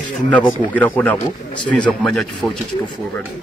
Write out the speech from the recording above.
Tunnaba kwogerako nabo, tuyinza kumanya kifo ki kituufu we bali.